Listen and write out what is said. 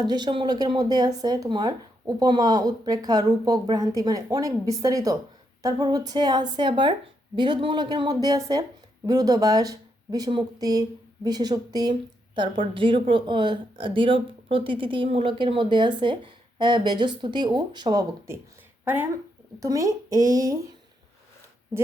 সাদৃশ্যমূলকের মধ্যে আছে তোমার উপমা, উৎপ্রেক্ষা, রূপক, ভ্রান্তি, মানে অনেক বিস্তারিত। তারপর হচ্ছে আছে আবার বিরোধমূলকের মধ্যে আছে বিরোধাভাস, বিষমুক্তি, বিশেষোক্তি। তারপর দৃঢ় প্রতীতিমূলকের মধ্যে আছে বেজস্তুতি ও স্বভাবোক্তি। মানে তুমি এই যে।